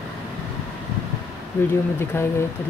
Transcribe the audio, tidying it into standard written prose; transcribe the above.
Video में दिखाए गए तरीके।